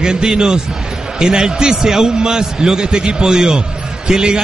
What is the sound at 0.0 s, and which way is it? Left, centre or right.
A man's voice, centre.